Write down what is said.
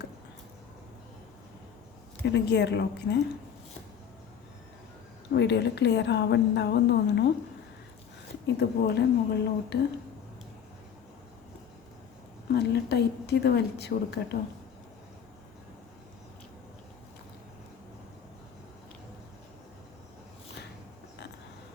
ഒരു ഗിയർ ലോക്കിനെ വീഡിയോയിൽ ക്ലിയർ ആവുണ്ടാവും തോന്നണു. ഇതുപോലെ മുകളിലോട്ട് നല്ല ടൈറ്റ് ചെയ്ത് വലിച്ചു കൊടുക്കുക കേട്ടോ.